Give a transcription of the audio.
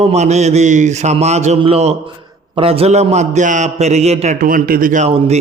అనేది సమాజంలో ప్రజల మధ్య పెరిగేటటువంటిదిగా ఉంది.